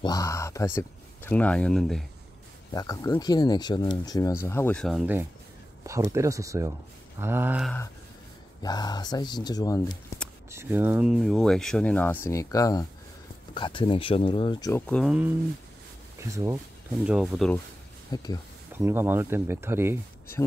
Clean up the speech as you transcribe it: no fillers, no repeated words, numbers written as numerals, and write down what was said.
와, 발색 장난 아니었는데 약간 끊기는 액션을 주면서 하고 있었는데 바로 때렸었어요. 아, 야, 사이즈 진짜 좋았는데 지금 요 액션이 나왔으니까 같은 액션으로 조금 계속 던져 보도록 할게요. 방류가 많을 땐 메탈이.